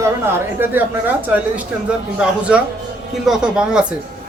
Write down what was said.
পারবেন। আর এটা দিয়ে আপনারা চাইলে স্ট্রেঞ্জার কিংবা আহুজা কিংবা অথবা বাংলা সেট।